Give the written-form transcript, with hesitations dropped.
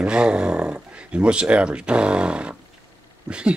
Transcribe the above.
And what's the average?